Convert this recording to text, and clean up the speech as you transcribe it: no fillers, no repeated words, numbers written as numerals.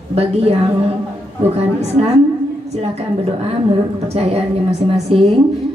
Bagi yang bukan Islam, silakan berdoa menurut kepercayaannya masing-masing.